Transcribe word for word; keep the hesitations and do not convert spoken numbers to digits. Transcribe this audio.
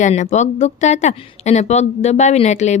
અને પગ દુખતા હતા અને પગ દબાવીને એટલે.